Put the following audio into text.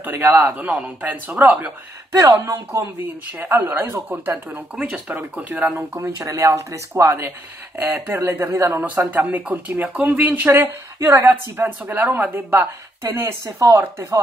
Regalato, no, non penso proprio, però non convince. Allora, io sono contento che non convince, spero che continuerà a non convincere le altre squadre per l'eternità, nonostante a me continui a convincere. Io ragazzi penso che la Roma debba tenersi forte, forte.